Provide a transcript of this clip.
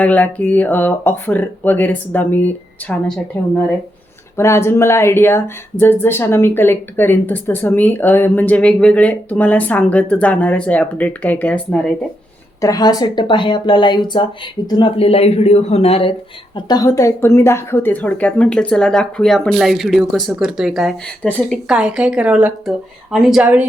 लागला की ऑफर वगैरे सुद्धा मी छान अशा ठेवणार आहे. पण अजून मला आयडिया जसजशांना मी कलेक्ट करेन तसं तसं मी म्हणजे वेगवेगळे तुम्हाला सांगत जाणारच आहे अपडेट काय काय असणार आहे ते. तर हा सेटअप आहे आपला लाईव्हचा. इथून आपले लाईव्ह व्हिडिओ होणार आहेत. आता होत आहेत, पण मी दाखवते थोडक्यात. म्हटलं चला दाखवूया आपण लाईव्ह व्हिडिओ कसं करतोय काय, त्यासाठी काय काय करावं लागतं आणि ज्यावेळी.